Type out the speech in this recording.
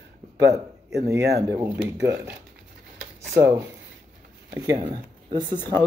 But in the end, it will be good. So, again, this is how